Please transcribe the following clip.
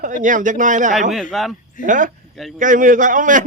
แง้มจักหน่อยแล้ว ใกล้มื้อก่อน ฮะ ใกล้มื้อก่อน เอาแม่น